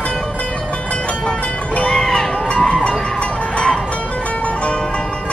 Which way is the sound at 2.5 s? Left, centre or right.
Left.